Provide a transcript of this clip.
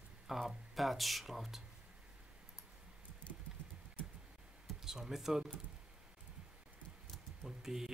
a patch route. So method would be